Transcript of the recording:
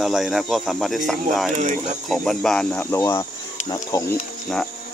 อะไรนะก็สามารถที่สั่งได้มีหมดเลยของบ้านๆนะครับแล้วว่านะของนะ